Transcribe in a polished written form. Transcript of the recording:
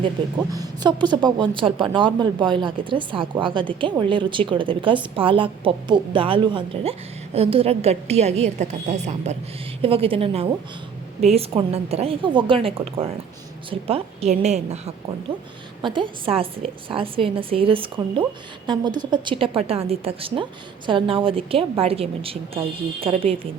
ಇರಬೇಕು. ಸೊಪ್ಪು ಸ್ವಲ್ಪ ಒಂದು ಸ್ವಲ್ಪ ನಾರ್ಮಲ್ ಬಾಯ್ಲ್ ಆಗಿದ್ದರೆ ಸಾಕು, ಆಗೋದಕ್ಕೆ ಒಳ್ಳೆ ರುಚಿ ಕೊಡುತ್ತೆ. Because palak Pappu ದಾಲು ಅಂದ್ರೇ ಅದೊಂದು ಥರ ಗಟ್ಟಿಯಾಗಿ ಇರ್ತಕ್ಕಂಥ ಸಾಂಬಾರು. ಇವಾಗ ಇದನ್ನು ನಾವು ಬೇಯಿಸ್ಕೊಂಡ ನಂತರ ಈಗ ಒಗ್ಗರಣೆ ಕೊಟ್ಕೊಳ್ಳೋಣ. ಸ್ವಲ್ಪ ಎಣ್ಣೆಯನ್ನು ಹಾಕ್ಕೊಂಡು ಮತ್ತು ಸಾಸಿವೆಯನ್ನು ಸೇರಿಸ್ಕೊಂಡು ನಮ್ಮದು ಸ್ವಲ್ಪ ಚಿಟಪಟ ಅಂದಿದ ತಕ್ಷಣ ನಾವು ಅದಕ್ಕೆ ಬ್ಯಾಡಗಿ ಮೆಣಸಿನ್ಕಾಯಿ, ಕರಿಬೇವಿನ.